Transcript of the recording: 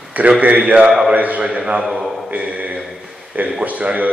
Creo que ya habréis rellenado el cuestionario.